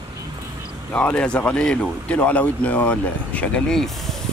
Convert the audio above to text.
تعالى يا زغليلو، قلت له على ودنه يا ولا شجاليف.